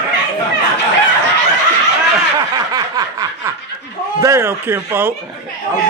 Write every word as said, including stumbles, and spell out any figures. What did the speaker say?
Damn, kinfolk.